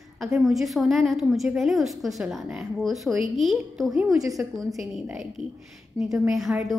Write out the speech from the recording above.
अगर मुझे सोना है ना तो मुझे पहले उसको सुलाना है, वो सोएगी तो ही मुझे सुकून से नींद आएगी, नहीं तो मैं हर 2